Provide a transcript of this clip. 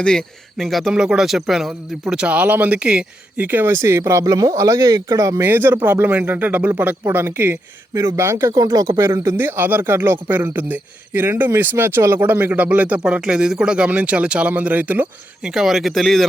అనేది నేను గతంలో కూడా చెప్పాను. ఇప్పుడు చాలామందికి ఈకేవైసీ ప్రాబ్లము. అలాగే ఇక్కడ మేజర్ ప్రాబ్లం ఏంటంటే డబ్బులు పడకపోవడానికి మీరు బ్యాంక్ అకౌంట్లో ఒక పేరు ఉంటుంది, ఆధార్ కార్డులో ఒక పేరు ఉంటుంది. ఈ రెండు మిస్ మ్యాచ్ వల్ల కూడా మీకు డబ్బులు అయితే పడట్లేదు. ఇది కూడా గమనించాలి చాలామంది రైతులు, ఇంకా వారికి తెలియదు.